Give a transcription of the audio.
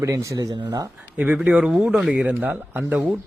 அப்படின்னு சொல்லி சொன்னா, இப்போ இப்படி ஒரு வீடு ஒன்று இருந்தால் அந்த.